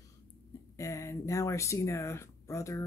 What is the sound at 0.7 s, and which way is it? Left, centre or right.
Speech, centre.